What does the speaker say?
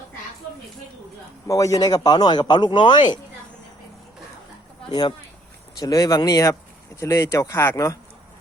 บอกว่าอยู่ในกระเป๋าหน่อยกระเป๋าลูกน้อย นี่ครับ เฉลยวังนี่ครับเฉลยเจ้าคากเนาะ